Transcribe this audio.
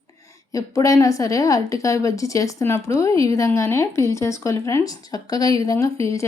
ఎప్పుడైనా సరే అరటికాయ బజ్జీ చేస్తున్నప్పుడు ఈ విధంగానే పీల్ చేసుకోవాలి ఫ్రెండ్స్. చక్కగా ఈ విధంగా పీల్.